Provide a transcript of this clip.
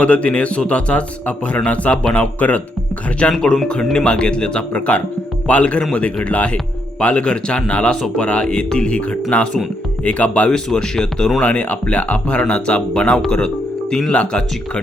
मदतीने स्वतःचाच अपहरणाचा बनाव करत घरच्यांकडून खंडणी मागितल्याचा प्रकार पालघरमध्ये घडला आहे. पालघरच्या नालासोपारा येथील ही घटना असून एका 22 वर्षीय तरुणाने आपल्या अपहरणाचा बनाव करत 3 लाखाची खंडणी.